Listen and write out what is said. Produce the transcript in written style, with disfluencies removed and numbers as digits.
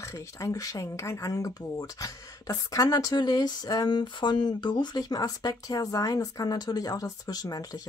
Nachricht, ein Geschenk, ein Angebot. Das kann natürlich von beruflichem Aspekt her sein, das kann natürlich auch das Zwischenmenschliche.